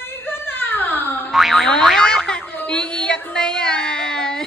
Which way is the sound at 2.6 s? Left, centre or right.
Left.